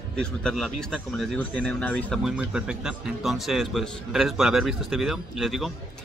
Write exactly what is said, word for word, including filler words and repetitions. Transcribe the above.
Disfrutar la vista. Como les digo, tiene una vista muy muy perfecta. Entonces, pues gracias por haber visto este video. Les digo,